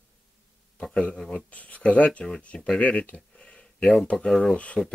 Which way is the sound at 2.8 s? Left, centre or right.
Left.